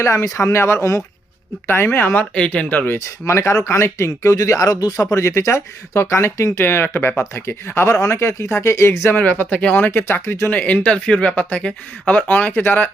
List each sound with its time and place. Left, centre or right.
0.0 s speech: left
1.6 s speech: left
2.3 s speech: centre; by 5.0 s left
5.1 s speech: left
6.6 s speech: left
9.1 s speech: left
9.7 s speech: left
10.5 s speech: left